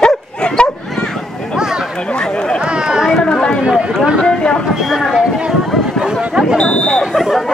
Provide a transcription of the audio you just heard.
ただいまのタイム40秒87です。続きまして。